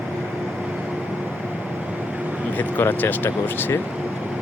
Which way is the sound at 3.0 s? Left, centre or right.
Left.